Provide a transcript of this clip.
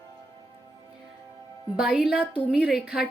बाईला तुम्ही रेखा.